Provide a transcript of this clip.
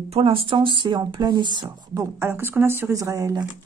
Pour l'instant, c'est en plein essor. Bon, alors qu'est-ce qu'on a sur Israël?